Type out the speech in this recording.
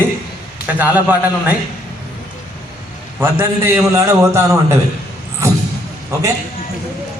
ఇంకా చాలా పాటలు ఉన్నాయి. వద్దంటే ఏములాడ పోతాను అంటే. ఓకే.